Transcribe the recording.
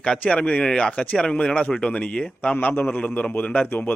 கட்சி ஆரம்பிக்கும் போது என்னடா சொல்லிட்டு வந்த நீ? நாம் தமிழர்ல இருந்து வரும்போது 2009.